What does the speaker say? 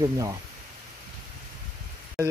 Nhỏ.